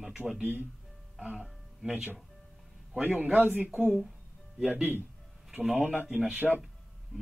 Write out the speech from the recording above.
Tunatua D natural. Kwa hiyo ngazi kuu ya D tunaona ina sharp.